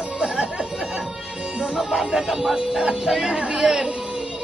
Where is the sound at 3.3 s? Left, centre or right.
Right.